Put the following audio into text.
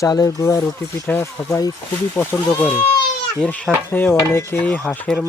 চালের গুঁড়া রুটি পিঠা সবাই খুবই পছন্দ করে। এর সাথে অনেকেই হাঁসের।